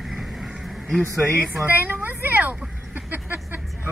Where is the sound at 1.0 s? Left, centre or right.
Right.